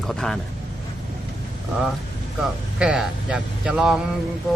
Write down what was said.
ขอทานอ่ะ อ๋อ ก็แค่อยากจะลอง